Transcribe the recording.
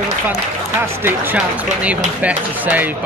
A fantastic chance, but an even better save.